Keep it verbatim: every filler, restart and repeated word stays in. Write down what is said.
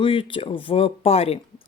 В парі.